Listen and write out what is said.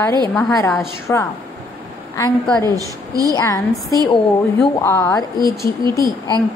Maharashtra. Encourage, ENCOURAGED.